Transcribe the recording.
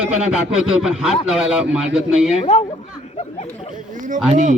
दाखवतोय, पण हात लावायला मागत नाहीये आणि.